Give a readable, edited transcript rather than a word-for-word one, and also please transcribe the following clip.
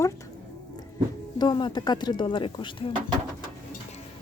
Дома така 3 долари коштує.